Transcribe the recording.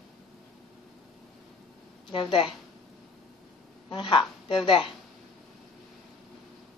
对不对？很好，对不对？